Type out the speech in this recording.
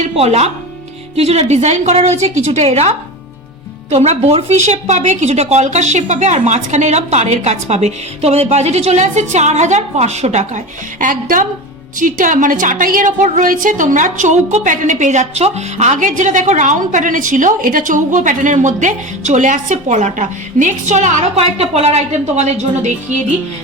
পলা কিছুটা ডিজাইন করা রয়েছে, কিছুটা এরা তোমরা বরফি শেপ পাবে, কিছুটা কলকার শেপ পাবে, আর মাঝখানে এরকম তারের কাজ পাবে। তোমাদের বাজেটে চলে আসছে 4500 টাকায়। একদম চিটা মানে চাটাইয়ের ওপর রয়েছে, তোমরা চৌকো প্যাটার্নে পেয়ে যাচ্ছ। আগের যেটা দেখো রাউন্ড প্যাটার্নে ছিল, এটা চৌকো প্যাটার্নের মধ্যে চলে আসছে পলাটা। নেক্সট চলো আরো কয়েকটা পলার আইটেম তোমাদের জন্য দেখিয়ে দিই।